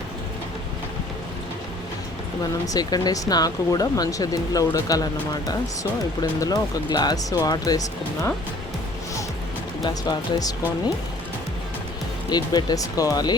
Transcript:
మనం సెకండ్ వేసిన ఆకు కూడా మంచిగా దీంట్లో ఉడకాలన్నమాట. సో ఇప్పుడు ఇందులో ఒక గ్లాస్ వాటర్ వేసుకున్నా. గ్లాస్ వాటర్ వేసుకొని లిడ్ పెట్టేసుకోవాలి.